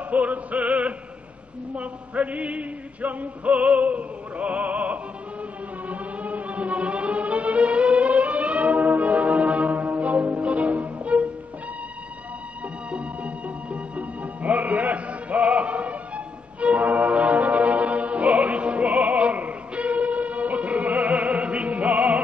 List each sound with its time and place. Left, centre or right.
0.1 s music: right
1.8 s male singing: right
5.9 s music: right
12.9 s music: right